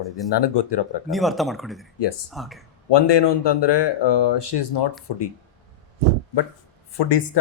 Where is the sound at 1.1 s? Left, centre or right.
Centre.